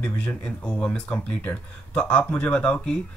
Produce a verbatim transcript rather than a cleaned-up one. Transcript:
Division in ovum is completed. तो आप मुझे बताओ कि।